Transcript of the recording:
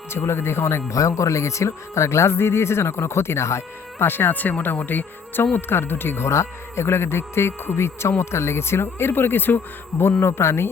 যেগুলোকে দেখে অনেক ভয়ঙ্কর লেগেছিল। তারা গ্লাস দিয়ে দিয়েছে যেন কোনো ক্ষতি না হয়। পাশে আছে মোটামুটি চমৎকার দুটি ঘোড়া, এগুলোকে দেখতে খুবই চমৎকার লেগেছিল। এরপরে কিছু বন্য প্রাণী।